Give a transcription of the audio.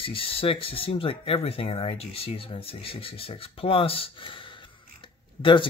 66. It seems like everything in IGC has been say 66 plus. There's a